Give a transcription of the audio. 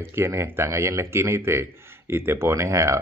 Quienes están ahí en la esquina y te pones a